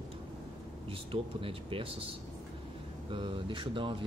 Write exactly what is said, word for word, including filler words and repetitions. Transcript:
De estopo, né, de peças. Uh, deixa eu dar uma